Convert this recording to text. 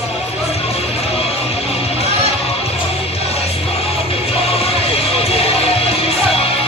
(no speech)